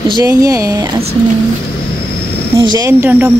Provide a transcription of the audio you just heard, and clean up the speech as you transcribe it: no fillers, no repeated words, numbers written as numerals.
Dễ vậy à, dễ trong trong.